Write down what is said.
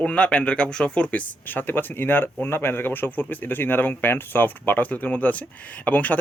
ওড়না, প্যান্টের কাপড় সহ 4 পিস। সাথে পাচ্ছেন ইনার, ওড়না, প্যান্টের কাপড় সহ 4 পিস। এটা হচ্ছে ইনার এবং pant soft butter সিল্কের মধ্যে আছে এবং সাথে।